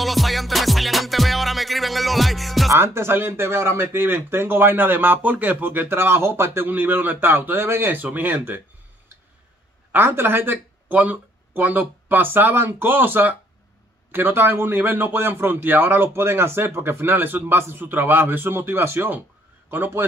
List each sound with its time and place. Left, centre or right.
0.0 s music: centre
2.7 s speech: right
9.9 s a man's voice: right